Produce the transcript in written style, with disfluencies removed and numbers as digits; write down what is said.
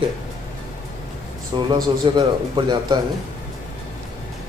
है। 1600 से अगर ऊपर जाता है।